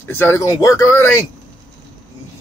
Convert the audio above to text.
It's either gonna work or it ain't.